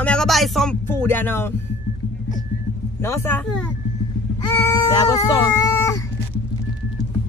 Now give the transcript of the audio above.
I'm gonna buy some food, you know. No, sir. I go so.